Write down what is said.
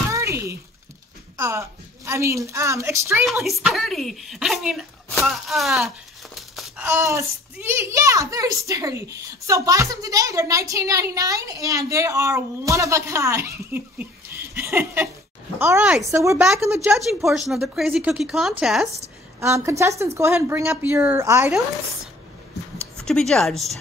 sturdy. Extremely sturdy. Yeah, very sturdy. So buy some today. They're $19.99 and they are one of a kind. All right, so we're back in the judging portion of the Crazy Cookie Contest. Contestants, go ahead and bring up your items to be judged.